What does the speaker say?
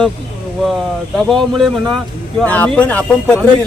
दबावामुळे म्हणा किंवा आपण पत्र.